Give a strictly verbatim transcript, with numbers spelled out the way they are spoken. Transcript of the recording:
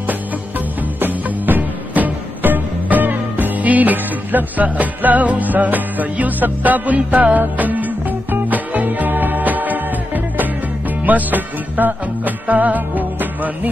Inig sidlak sa adlaw sa sayo sa kabuntagon, masugong ta ang katawo.